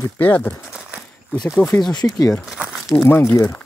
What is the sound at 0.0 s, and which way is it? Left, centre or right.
Speech, left.